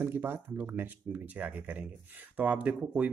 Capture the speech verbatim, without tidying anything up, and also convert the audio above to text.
की बात हम लोग नेक्स्ट नीचे आगे करेंगे। तो आप देखो कोई।